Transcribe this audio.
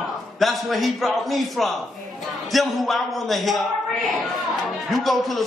That's where he brought me from. Them who I want to help. You go to the